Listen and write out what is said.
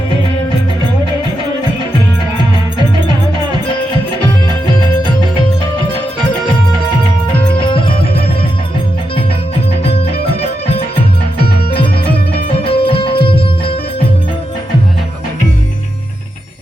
(no speech)